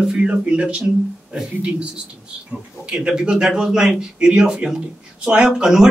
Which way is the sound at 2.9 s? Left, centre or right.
Centre.